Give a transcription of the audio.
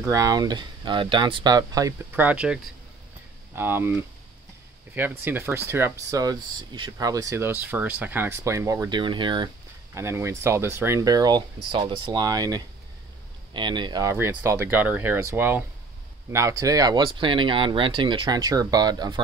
Ground downspout pipe project. If you haven't seen the first two episodes, you should probably see those first. I kind of explain what we're doing here. And then we installed this rain barrel, installed this line, and reinstalled the gutter here as well. Now today I was planning on renting the trencher, but unfortunately